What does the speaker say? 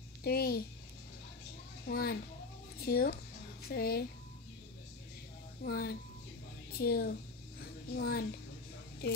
3, 1, 2, 3, 1, 2, 1, 3.